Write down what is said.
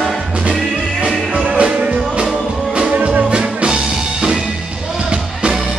Divino perdón.